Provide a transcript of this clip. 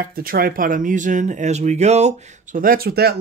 The tripod I'm using as we go. So that's what that